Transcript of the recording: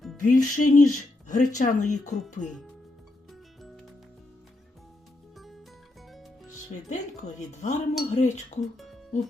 Більше, ніж гречаної крупи. Швиденько відваримо гречку у